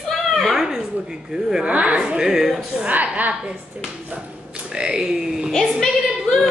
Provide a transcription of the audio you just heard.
Mine is looking good. I like this. I got this too. Hey. It's making it blue.